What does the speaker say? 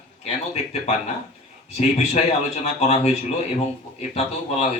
কেন দেখতে পান না সেই বিষয়ে আলোচনা করা হয়েছিল এবং এটাতেও বলা হয়েছিল।